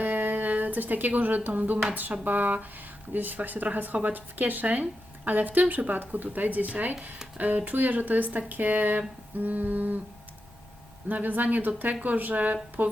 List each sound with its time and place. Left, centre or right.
0.0 s a sound: right
2.2 s speech: right
11.1 s speech: right